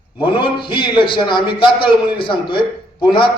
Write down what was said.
म्हणून ही इलेक्शन आम्ही का तळमळीने सांगतोय, पुन्हा.